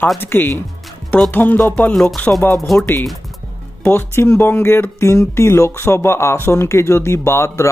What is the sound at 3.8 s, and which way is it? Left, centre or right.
Speech, left.